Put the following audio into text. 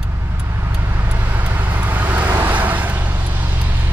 (no speech)